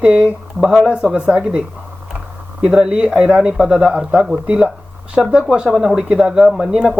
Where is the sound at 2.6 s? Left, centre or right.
Centre.